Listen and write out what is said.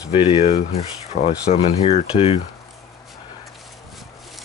Video. There's probably some in here too.